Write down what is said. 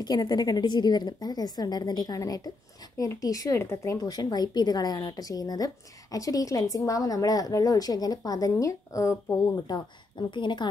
എനിക്ക് എന്നെ തന്നെ കണ്ടിട്ട് ചിരി വരുന്നു. നല്ല രസമുണ്ടായിരുന്നു എന്റെ കാണാനായിട്ട്. പിന്നെ ഒരു ടിഷ്യൂ എടുത്ത് അത്രയും പോർഷൻ വൈപ്പ് ചെയ്ത് കളയാണ് കേട്ടോ ചെയ്യുന്നത്. ആക്ച്വലി ഈ ക്ലെൻസിങ് ബാം നമ്മൾ വെള്ളം ഒഴിച്ച് കഴിഞ്ഞാൽ പതഞ്ഞ് പോവും കേട്ടോ. നമുക്കിങ്ങനെ.